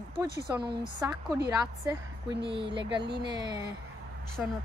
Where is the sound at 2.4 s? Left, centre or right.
Centre.